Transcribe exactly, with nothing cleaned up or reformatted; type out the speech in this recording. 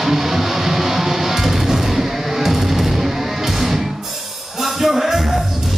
Clap your hands.